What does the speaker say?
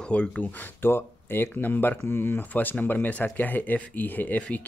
Whole 2। तो एक number, first number मेरे साथ क्या है, Fe है। Fe।